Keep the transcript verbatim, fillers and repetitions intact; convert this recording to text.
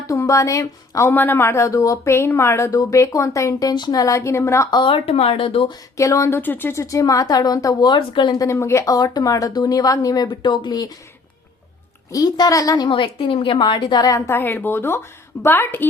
ತುಂಬಾನೇ ಅವಮಾನ ಮಾಡೋದು, ಪೇನ್ ಮಾಡೋದು, ಬೇಕು ಅಂತ ಇಂಟೆನ್ಷನಲ್ ಆಗಿ ನಿಮ್ಮನ್ನ ಹರ್ಟ್ ಮಾಡೋದು, ಕೆಲವೊಂದು ಚುಚ್ಚಿ ಚುಚ್ಚಿ ಮಾತಾಡುವಂತ ವರ್ಡ್ಸ್ಗಳಿಂದ ನಿಮಗೆ ಹರ್ಟ್ ಮಾಡೋದು, ನೀವಾಗ ನೀವೇ ಬಿಟ್ಟೋಗ್ಲಿ, ಈ ತರ ಎಲ್ಲ ನಿಮ್ಮ ವ್ಯಕ್ತಿ ನಿಮ್ಗೆ ಮಾಡಿದ್ದಾರೆ ಅಂತ ಹೇಳ್ಬೋದು. ಬಟ್.